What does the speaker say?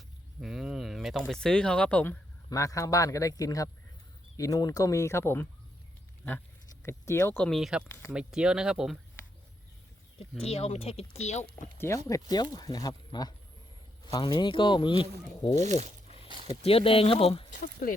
ไม่ต้องไปซื้อเขาครับผม มาข้างบ้านก็ได้กินครับ อีนูนก็มีครับผมนะกระเจียวก็มีครับ ไม่เจียวนะครับผม กระเจียวไม่ใช่กระเจียว กระเจียวกระเจียวนะครับมาฝั่งนี้ก็มีโอ้โหกระเจียวแดงครับผม ชอบเกล็ด